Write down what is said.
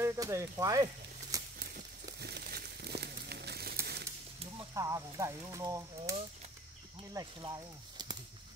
Cái để khoái. Đúng mà khả cũng đẩy luôn nó. Mới lệch lại.